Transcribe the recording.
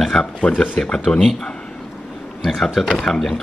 นะครับ ควรจะเสียบกับตัวนี้ นะครับจะทำอย่าง